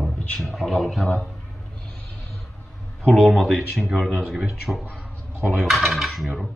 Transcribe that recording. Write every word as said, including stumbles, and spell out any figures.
İçine alalım hemen. Pul olmadığı için gördüğünüz gibi çok kolay olduğunu düşünüyorum.